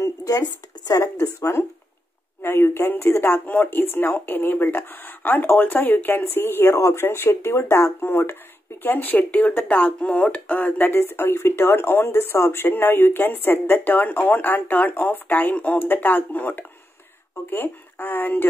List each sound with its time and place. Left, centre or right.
0.0 s speech: left
2.4 s speech: left
8.8 s speech: left
9.9 s speech: centre